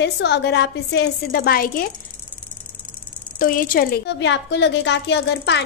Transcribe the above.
सो अगर आप इसे ऐसे दबाएंगे तो ये चलेगा। अभी आपको लगेगा कि अगर पानी